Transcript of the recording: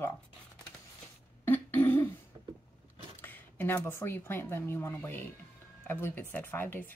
Well. And now before you plant them, you want to wait. I believe it said 5 days.